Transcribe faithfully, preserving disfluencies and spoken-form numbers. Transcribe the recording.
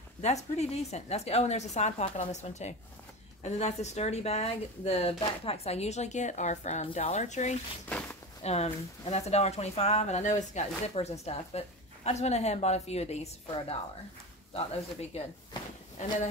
That's pretty decent. That's good. Oh, and there's a side pocket on this one too. And then that's a sturdy bag. The backpacks I usually get are from Dollar Tree. Um, and that's a dollar twenty-five. And I know it's got zippers and stuff, but I just went ahead and bought a few of these for a dollar. Thought those would be good. And then I